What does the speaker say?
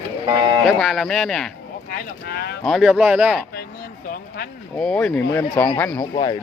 จักบาทละแม่เนี่ย ขายหรอครับ อ๋อเรียบร้อยแล้ว ไป12,000 โอ้ยนี่12,600